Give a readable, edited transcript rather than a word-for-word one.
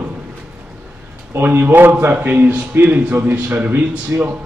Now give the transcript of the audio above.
Ogni volta che in spirito di servizio.